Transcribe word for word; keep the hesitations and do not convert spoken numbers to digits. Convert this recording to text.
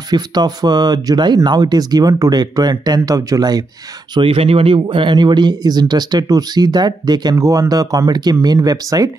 fifth of uh, July. Now it is given today, tenth of July. So if anybody anybody is interested to see that, they can go on the COMEDK main website.